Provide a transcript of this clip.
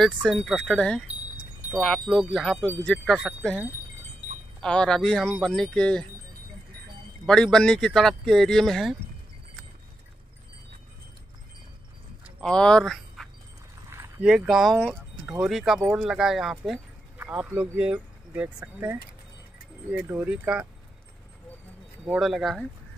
से इंटरेस्टेड हैं तो आप लोग यहाँ पे विजिट कर सकते हैं। और अभी हम बन्नी के बड़ी बन्नी की तरफ के एरिया में हैं। और ये गांव ढोरी का बोर्ड लगा है यहाँ पे, आप लोग ये देख सकते हैं, ये ढोरी का बोर्ड लगा है।